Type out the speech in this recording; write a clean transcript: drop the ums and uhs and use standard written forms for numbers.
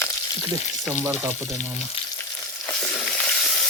इकडे संबार कापत आहे मामा.